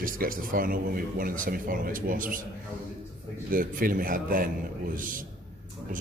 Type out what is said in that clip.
Just to get to the final when we won in the semi-final against Wasps, the feeling we had then was.